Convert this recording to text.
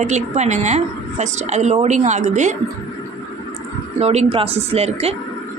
Click பண்ணுங்கள். First அது loading ஆகுது, லோடிங் ப்ராசஸில் இருக்குது.